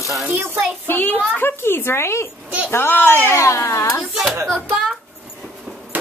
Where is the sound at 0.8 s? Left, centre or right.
Left.